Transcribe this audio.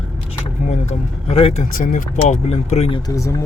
Щоб в мене там рейтинг це не впав, блін, прийнятих замовлень.